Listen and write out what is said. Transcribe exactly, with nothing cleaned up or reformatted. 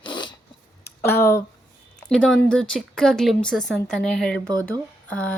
ಇದೊಂದು ಚಿಕ್ಕ ಗ್ಲಿಮ್ಸಸ್ ಅಂತಲೇ ಹೇಳ್ಬೋದು.